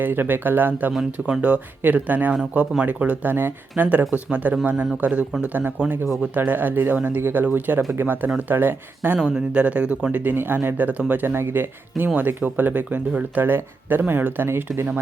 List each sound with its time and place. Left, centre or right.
0.0 s speech: right
9.1 s speech: centre
9.6 s speech: right